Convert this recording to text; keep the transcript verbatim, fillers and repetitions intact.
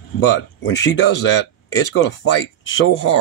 But when she does that, it's gonna fight so hard.